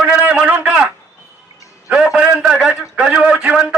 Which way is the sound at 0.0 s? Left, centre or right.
Centre.